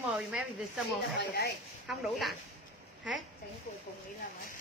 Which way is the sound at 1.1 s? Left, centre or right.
Left.